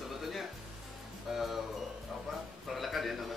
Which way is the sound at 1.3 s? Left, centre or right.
Centre.